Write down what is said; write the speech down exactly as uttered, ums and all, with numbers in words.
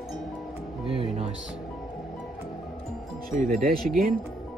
Very nice. Show you the dash again.